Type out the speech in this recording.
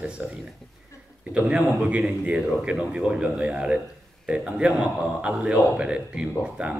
Stessa fine. Ritorniamo un pochino indietro, che non vi voglio annoiare. Andiamo alle opere più importanti.